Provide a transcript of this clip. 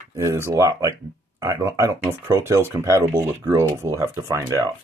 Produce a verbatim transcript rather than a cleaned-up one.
is a lot like, I don't, I don't know if Crowtail's compatible with Grove. We'll have to find out.